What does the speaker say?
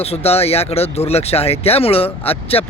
सुद्धा याकडं दुर्लक्ष आहे. त्यामुळं आजच्या.